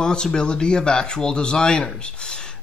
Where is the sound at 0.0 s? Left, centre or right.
Centre.